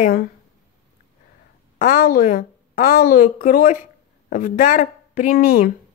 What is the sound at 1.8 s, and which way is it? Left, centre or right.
Speech, left.